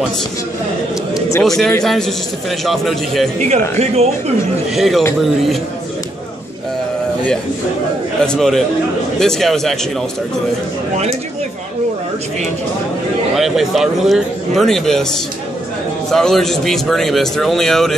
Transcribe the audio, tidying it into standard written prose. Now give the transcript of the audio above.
Once. Most of the other times it's just to finish off an OTK. He got a pig old booty. Pig old booty. Yeah. That's about it. This guy was actually an all-star today. Why did you play Thought Ruler Archfiend? Why did I play Thought Ruler? Burning Abyss. Thought Ruler just beats Burning Abyss. Their only out.